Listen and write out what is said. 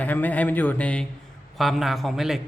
ให้มันอยู่ในความหนาของแม่เหล็ก